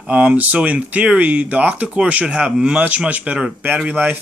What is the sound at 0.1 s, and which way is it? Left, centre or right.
Speech, right.